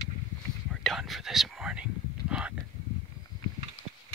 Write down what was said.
We're done for this morning hunt.